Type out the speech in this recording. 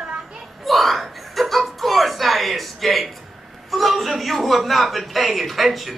What? Of course I escaped. For those of you who have not been paying attention,